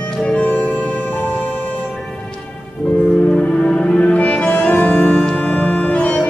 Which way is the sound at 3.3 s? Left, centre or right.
Left.